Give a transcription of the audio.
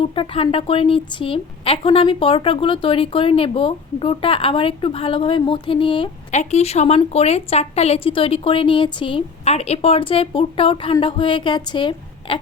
পুরটা ঠান্ডা করে নিচ্ছি। এখন আমি পরোটাগুলো তৈরি করে নেব। ডোটা আবার একটু ভালোভাবে মথে নিয়ে একই সমান করে 4টা লেচি তৈরি করে নিয়েছি। আর এ পর্যায়ে পুরটাও ঠান্ডা হয়ে গেছে।